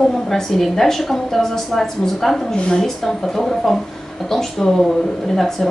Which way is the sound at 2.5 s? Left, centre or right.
Left.